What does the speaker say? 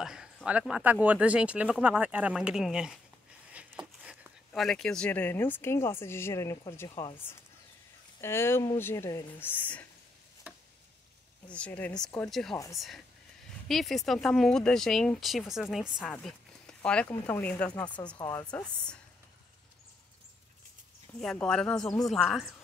Olha como ela tá gorda, gente. Lembra como ela era magrinha? Olha aqui os gerânios. Quem gosta de gerânio cor-de-rosa? Amo gerânios. Os gerânios cor-de-rosa. Ih, fiz tanta muda, gente. Vocês nem sabem. Olha como estão lindas as nossas rosas. E agora nós vamos lá.